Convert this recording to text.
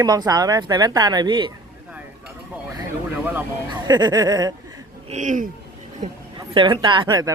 มองสาวไหมใส่แว่นตาหน่อยพี่ ไม่ได้เราต้องบอกให้รู้เลยว่าเรามองเขา ใส่แว่นตาหน่อยแต่